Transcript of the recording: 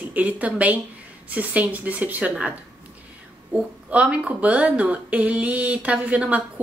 Ele também se sente decepcionado. O homem cubano, ele tá vivendo uma